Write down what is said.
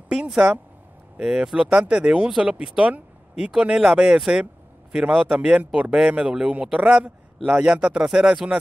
Pinza flotante de un solo pistón y con el ABS firmado también por BMW Motorrad. La llanta trasera es una